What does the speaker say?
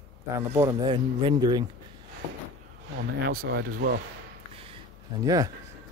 Down the bottom there, and rendering on the outside as well. And yeah,